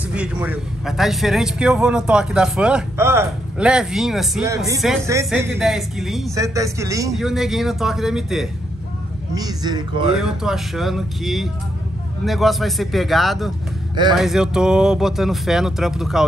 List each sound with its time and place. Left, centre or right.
0.1 s a man's voice: centre
6.3 s speech: centre
7.1 s a man's voice: centre
9.3 s speech: centre
10.1 s a man's voice: centre